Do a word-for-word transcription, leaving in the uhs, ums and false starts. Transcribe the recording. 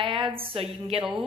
Ads so you can get a